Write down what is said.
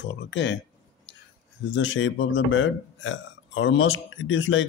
Okay, this is the shape of the bird. Almost it is like.